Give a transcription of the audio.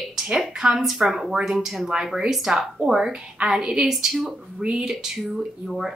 Tip comes from worthingtonlibraries.org, and it is to read to your